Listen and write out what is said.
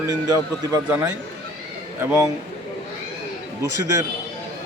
নিন্দা ও প্রতিবাদ জানাই এবং দোষীদের।